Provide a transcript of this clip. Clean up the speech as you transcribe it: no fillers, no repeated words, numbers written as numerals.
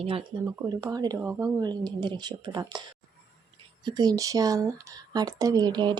നമുക്ക് ഒരുപാട് രോഗങ്ങളിൽ നിന്ന് രക്ഷപ്പെടാം. അപ്പോൾ ഇൻഷാ അല്ലാഹ് അടുത്ത വീഡിയോ.